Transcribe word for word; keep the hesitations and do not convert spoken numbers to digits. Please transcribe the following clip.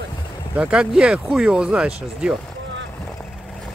Да как где, хуй его знает сейчас, где.